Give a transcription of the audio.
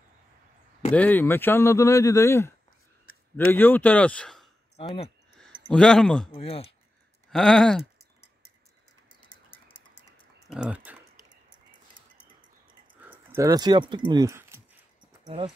Dayı, mekanın adı neydi dayı? RGU Teras. Aynen. Uyar mı? Uyar. He. Evet. Terası yaptık mı diyorsun? Teras.